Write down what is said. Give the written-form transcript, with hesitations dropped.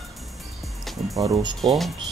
Comparou os corpos.